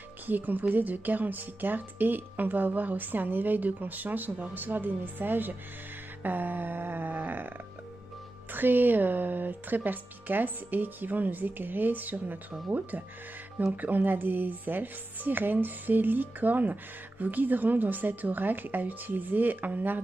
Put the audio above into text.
qui est composé de 46 cartes et on va avoir aussi un éveil de conscience, on va recevoir des messages très perspicaces et qui vont nous éclairer sur notre route. Donc on a des elfes, sirènes, fées, licornes vous guideront dans cet oracle à utiliser en art.